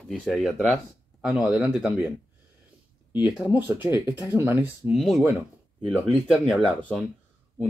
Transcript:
Dice ahí atrás. Ah, no, adelante también. Y está hermoso, che. Este Iron Man es muy bueno. Y los blisters ni hablar, son